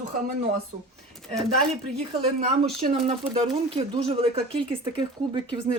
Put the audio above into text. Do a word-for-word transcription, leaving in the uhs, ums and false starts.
Пазухами носу. Е, Далі приїхали на мужчинам на подарунки. Дуже велика кількість таких кубиків з.